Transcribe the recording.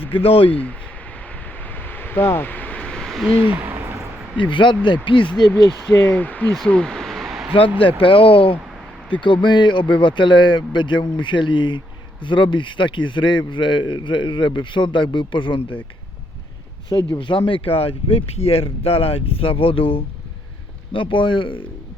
Zgnoić. Tak. I w żadne PiS nie wierzcie, PiSu, w żadne PO, tylko my, obywatele, będziemy musieli zrobić taki zryw, żeby w sądach był porządek. Sędziów zamykać, wypierdalać z zawodu. No bo